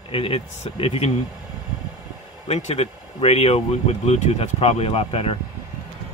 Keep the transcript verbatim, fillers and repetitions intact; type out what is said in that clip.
It, it's if you can link to the radio with, with Bluetooth, that's probably a lot better.